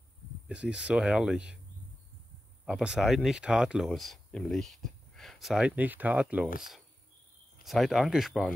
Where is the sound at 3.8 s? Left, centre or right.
Centre.